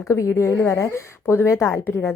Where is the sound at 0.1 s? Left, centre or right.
Left.